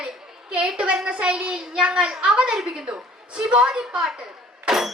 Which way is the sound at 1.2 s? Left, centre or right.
Right.